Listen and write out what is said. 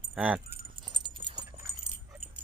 นั่น